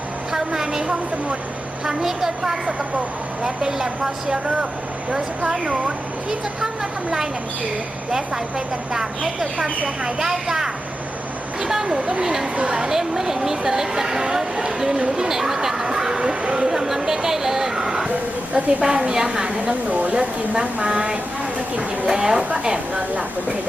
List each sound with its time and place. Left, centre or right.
0.3 s a sound: centre
1.8 s speech: right
3.4 s speech: right
5.4 s a woman's voice: right
10.2 s a woman's voice: centre
11.9 s a woman's voice: right
12.2 s a woman's voice: centre
16.6 s speech: centre
18.1 s speech: right
18.8 s a woman's voice: right
19.5 s a woman's voice: right
22.1 s a woman's voice: right